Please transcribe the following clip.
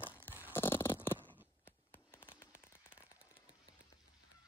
(no speech)